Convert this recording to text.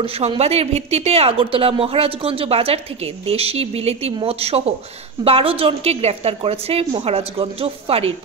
সংবাদের ভিত্তিতে আগরতলা মহারাজগঞ্জ বাজার থেকে দেশি বিলেতি মদ সহ 12 জনকে গ্রেফতার করেছে মহারাজগঞ্জ ফাঁড়ির।